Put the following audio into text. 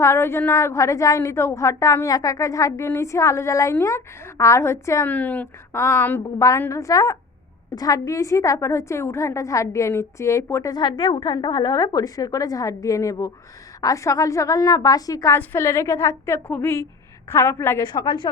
আর ওই জন্য আর ঘরে যাইনি, তো ঘরটা আমি একা একা ঝাড় দিয়ে নিয়েছি, আলো জ্বালাইনি। আর হচ্ছে বারান্দাটা ঝাড় দিয়েছি, তারপর হচ্ছে এই উঠানটা ঝাড় দিয়ে নিচ্ছি। এই পোটে ঝাড় দিয়ে উঠানটা ভালোভাবে পরিষ্কার করে ঝাড় দিয়ে নেব। আর সকাল সকাল না বাসি কাজ ফেলে রেখে থাকতে খুবই খারাপ লাগে। সকাল সকাল।